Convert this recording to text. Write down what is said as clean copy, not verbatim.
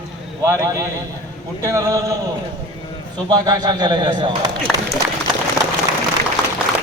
వారికి పుట్టినరోజు శుభాకాంక్షలు తెలియజేస్తాం.